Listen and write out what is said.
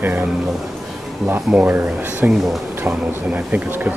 And a lot more single tunnels, and I think it's because